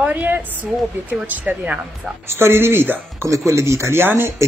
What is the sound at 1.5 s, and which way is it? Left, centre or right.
Speech, centre.